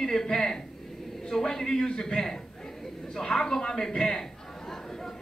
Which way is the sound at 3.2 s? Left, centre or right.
Centre.